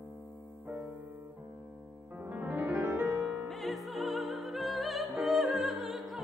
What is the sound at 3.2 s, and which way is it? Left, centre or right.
Music, centre.